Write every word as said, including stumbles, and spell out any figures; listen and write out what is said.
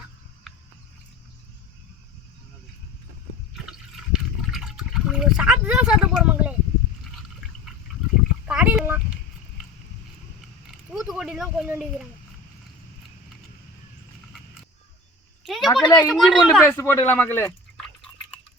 நீங்கள் சாப்பிட்டு தான் சாப்பிட போகிற மக்களே. கடையிலலாம் தூத்துக்குடியெல்லாம் கொஞ்சம் இருக்கிறாங்க. மக்களே, இஞ்சி பூண்டு பேஸ்ட் போட்டுக்கலாம் மக்களே.